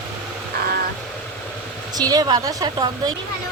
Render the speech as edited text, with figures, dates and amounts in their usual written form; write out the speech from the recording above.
আর চিড়ে বাতাসা টক দই।